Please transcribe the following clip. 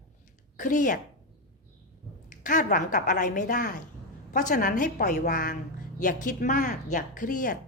เครียด คาดหวังกับอะไรไม่ได้ เพราะฉะนั้นให้ปล่อยวาง อย่าคิดมาก อย่าเครียด